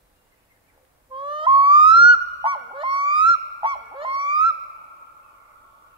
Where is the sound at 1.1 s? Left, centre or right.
Right.